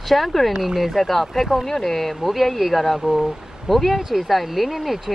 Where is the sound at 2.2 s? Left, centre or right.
Centre.